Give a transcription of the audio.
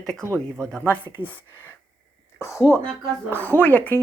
Текло і вода. У нас якийсь Наказання. Який.